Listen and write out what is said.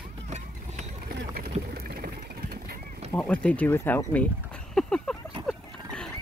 What would they do without me?